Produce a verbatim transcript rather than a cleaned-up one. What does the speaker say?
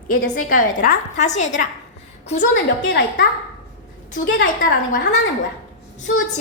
이해됐을까요, 얘들아? 다시 얘들아. 구조는 몇 개가 있다? 두 개가 있다라는 거야. 하나는 뭐야? 수직.